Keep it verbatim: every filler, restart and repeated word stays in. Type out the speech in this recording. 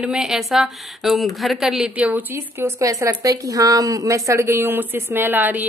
में ऐसा घर कर लेती है वो चीज़ कि उसको ऐसा लगता है कि हाँ मैं सड़ गई हूँ, मुझसे स्मेल आ रही है।